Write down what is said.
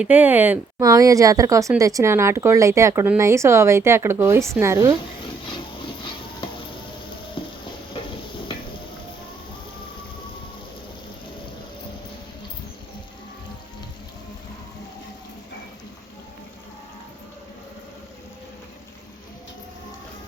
అయితే మామయ్య జాతర కోసం తెచ్చిన నాటుకోళ్ళు అయితే అక్కడ ఉన్నాయి. సో అవైతే అక్కడ కోయిస్తున్నారు.